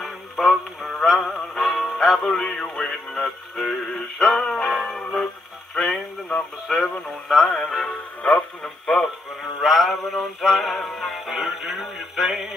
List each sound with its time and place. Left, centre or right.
0.0 s synthetic singing: centre
1.6 s music: centre
2.3 s synthetic singing: centre
4.6 s music: centre
5.8 s radio: centre
7.0 s music: centre
7.4 s synthetic singing: centre
7.8 s speech: centre
8.9 s music: centre